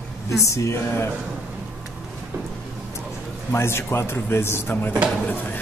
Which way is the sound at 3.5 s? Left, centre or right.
Left.